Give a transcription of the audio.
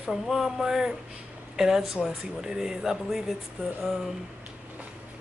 From Walmart, and I just want to see what it is. I believe it's the